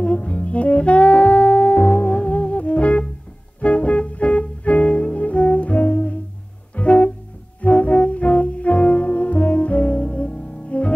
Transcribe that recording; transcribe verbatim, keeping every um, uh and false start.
(no speech)